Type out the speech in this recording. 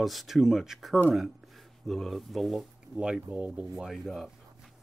Too much current, the light bulb will light up.